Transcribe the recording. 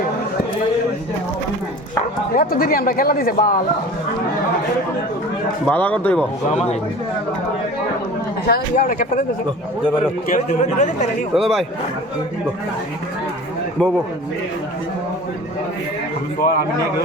এত দেরি আমরা খেলা দিছে বাল। ভালো করতে হইব। ইয়াটা ক্যাপটা দিতেছে। দাদা ভাই, বউ বউ। আমি।